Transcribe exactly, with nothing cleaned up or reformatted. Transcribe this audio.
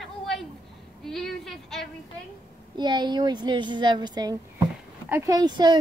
Always loses everything. Yeah, he always loses everything. Okay, so.